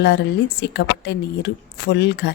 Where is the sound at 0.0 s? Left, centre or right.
Left.